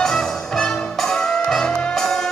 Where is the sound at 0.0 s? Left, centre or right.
Centre.